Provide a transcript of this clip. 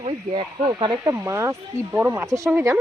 ওই দেখো ওখানে একটা মাছ, কি বড় মাছের সঙ্গে জানো।